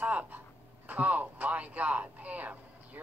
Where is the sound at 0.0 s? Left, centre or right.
Right.